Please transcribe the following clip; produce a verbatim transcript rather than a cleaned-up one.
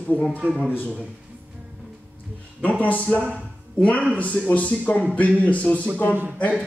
Pour entrer dans les oreilles. Donc en cela, oindre, c'est aussi comme bénir, c'est aussi comme être.